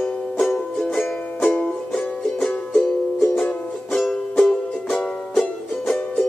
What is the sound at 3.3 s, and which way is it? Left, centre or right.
Music, centre.